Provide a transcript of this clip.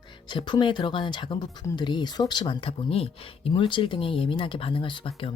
제품에 들어가는 작은 부품들이 수없이 많다 보니 이물질 등에 예민하게 반응할 수밖에 없는.